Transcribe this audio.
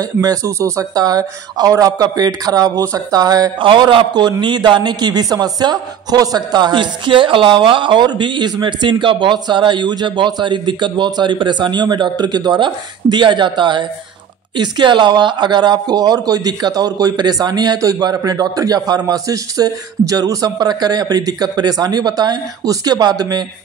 महसूस हो सकता है और आपका पेट खराब हो सकता है और आपको नींद आने की भी समस्या हो सकता है। इसके अलावा और भी इस मेडिसिन का बहुत सारा यूज है, बहुत सारी दिक्कत, बहुत सारी परेशानियों में डॉक्टर के द्वारा दिया जाता है। इसके अलावा अगर आपको और कोई दिक्कत और कोई परेशानी है तो एक बार अपने डॉक्टर या फार्मासिस्ट से ज़रूर संपर्क करें, अपनी दिक्कत परेशानी बताएं, उसके बाद में।